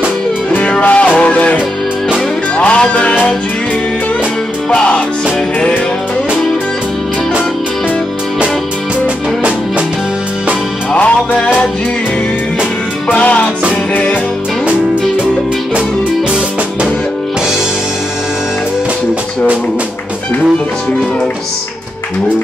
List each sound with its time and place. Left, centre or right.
0.5 s music: left
4.6 s music: left
9.0 s music: right
10.9 s music: left
13.2 s music: left